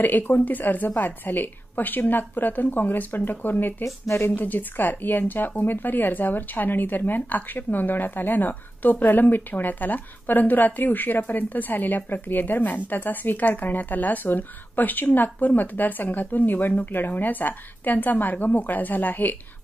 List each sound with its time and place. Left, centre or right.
0.0 s speech: left